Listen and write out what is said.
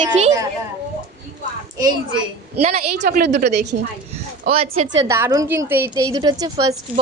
দেখি। এই যে। না না, এই চকলেট দুটো দেখি। ও আচ্ছা আচ্ছা, দারুণ কিন্তু। এই দুটো হচ্ছে ফার্স্ট।